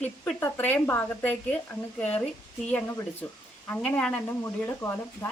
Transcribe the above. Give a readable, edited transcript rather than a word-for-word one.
ക്ലിപ്പിട്ട അത്രയും ഭാഗത്തേക്ക് അങ്ങ് കയറി തീ അങ്ങ് പിടിച്ചു. അങ്ങനെയാണ് എൻ്റെ മുടിയുടെ കോലം.